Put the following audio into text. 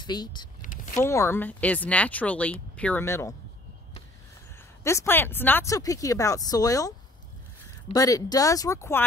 Feet. Form is naturally pyramidal. This plant's not so picky about soil, but it does require